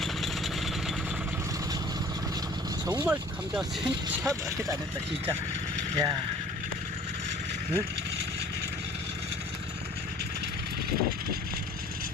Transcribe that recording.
정말 감자 진짜 많이 다녔다, 진짜. 야, 응?